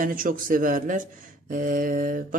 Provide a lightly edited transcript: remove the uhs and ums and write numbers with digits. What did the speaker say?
Çok severler.